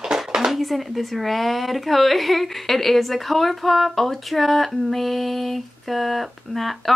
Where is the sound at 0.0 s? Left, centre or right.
Right.